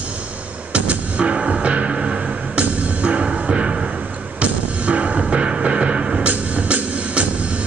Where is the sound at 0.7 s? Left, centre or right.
Right.